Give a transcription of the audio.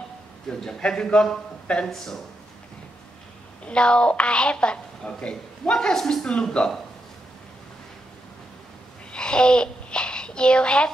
Good job. Have you got a pencil? No, I haven't. Okay. What has Mr. Luke got? You have.